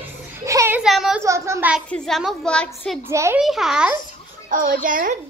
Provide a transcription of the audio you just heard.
Hey Zamos, welcome back to Zamo Vlogs. Today we have Ojan.